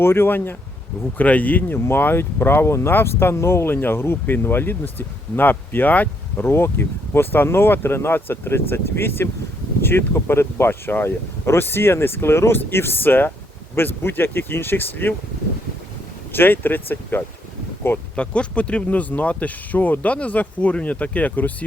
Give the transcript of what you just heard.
Захворювання в Україні мають право на встановлення групи інвалідності на 5 років. Постанова 1338 чітко передбачає розсіяний склероз і все, без будь-яких інших слів, J35 код. Також потрібно знати, що дане захворювання, таке як